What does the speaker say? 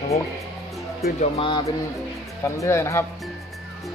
ครับผม คลื่นจะมาเป็นฟันเลื่อยนะครับ